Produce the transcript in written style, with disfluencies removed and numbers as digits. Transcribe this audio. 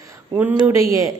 உன்னுடைய